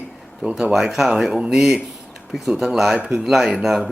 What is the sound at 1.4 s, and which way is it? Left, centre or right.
Speech, centre.